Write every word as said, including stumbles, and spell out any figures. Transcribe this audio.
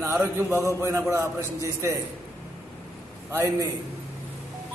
ఆరోగ్యం బాగోకపోయినా కూడా ఆపరేషన్ చేస్తే ఆయన్ని.